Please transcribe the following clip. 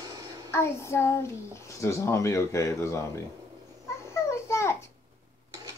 A zombie. It's a zombie? Okay, it's a zombie. What the hell is that?